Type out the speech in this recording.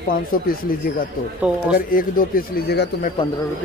500 piece लीजिएगा तो अगर एक दो पीस लीजिएगा तो मैं 15 रुपये।